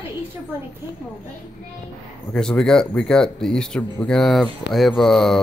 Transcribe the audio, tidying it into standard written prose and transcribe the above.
The Easter Bunny cake mold. Okay, so we got the Easter. We're gonna have, I have a.